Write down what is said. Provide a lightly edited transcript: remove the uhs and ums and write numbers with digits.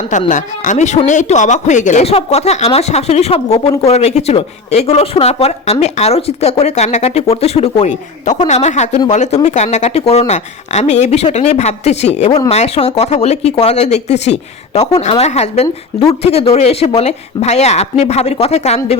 জানতাম না। আমি শুনে একটু অবাক হয়ে গেলাম। এসব কথা আমার শাশুড়ি সব গোপন করে রেখেছিল। এগুলো শোনার পর আমি আরও চিৎকার করে কান্নাকাটি করতে শুরু করি। তখন আমার হাজবেন্ড বলে, তুমি কান্নাকাটি করো না, আমি এই বিষয়টা নিয়ে ভাবতেছি এবং মায়ের সঙ্গে কথা বলে কি করা যায় দেখতেছি। তখন আমার হাজবেন্ড দূর থেকে দৌড়ে এসে বলে, ভাইয়া আপনি ভাবির কথায় কান দেবেন।